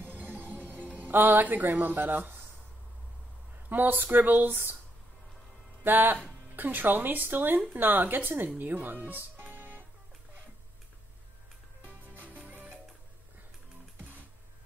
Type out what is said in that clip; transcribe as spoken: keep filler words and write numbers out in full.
Oh, I like the green one better. More scribbles. That Control Me still in? Nah, get to the new ones.